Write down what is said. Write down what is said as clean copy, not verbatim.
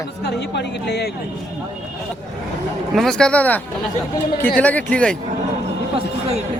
नमस्कार, ही पाडी घेतली या इकडे. नमस्कार दादा, कितीला घेतली गाई? ही 35ला घेतली.